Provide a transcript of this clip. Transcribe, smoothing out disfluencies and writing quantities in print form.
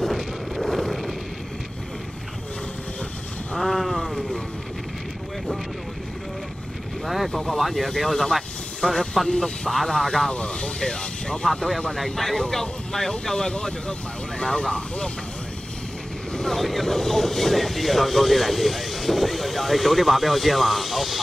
啊！唉，個個玩完又幾開心。喂，佢分碌打得下交喎。 OK 啦。我拍到有個靚仔唔係好夠，唔係好夠啊！嗰個做得唔係好靚。唔係好夠啊。嗰個唔係好靚。可以高啲靚啲啊！再高啲靚啲。呢個你早啲話俾我知啊嘛。好。